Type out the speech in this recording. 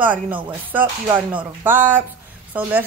You already know what's up. You already know the vibes. So let's